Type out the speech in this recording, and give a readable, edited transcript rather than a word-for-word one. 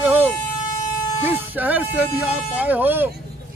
हो, जिस शहर से भी आप आए हो।